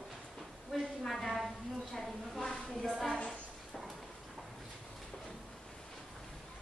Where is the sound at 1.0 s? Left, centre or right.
Centre.